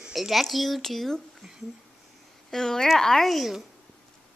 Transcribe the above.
Is that you too? Mm-hmm. And where are you?